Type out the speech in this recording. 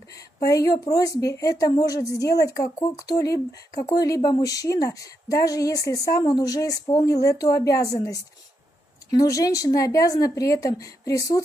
По ее просьбе это может сделать какой-либо мужчина, даже если сам он уже исполнил эту обязанность. Но женщина обязана при этом присутствовать.